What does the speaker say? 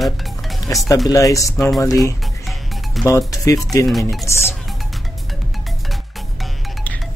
Stabilize normally about 15 minutes.